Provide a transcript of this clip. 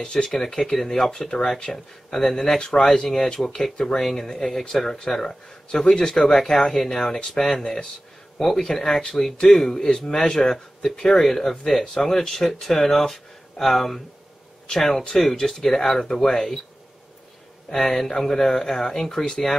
It's just going to kick it in the opposite direction. And then the next rising edge will kick the ring, and et cetera, et cetera. So if we just go back out here now and expand this, what we can actually do is measure the period of this. So I'm going to turn off channel 2 just to get it out of the way. And I'm going to increase the